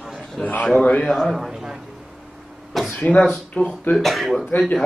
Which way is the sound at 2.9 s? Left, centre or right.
Left.